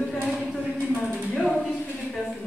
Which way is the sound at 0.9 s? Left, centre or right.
Centre.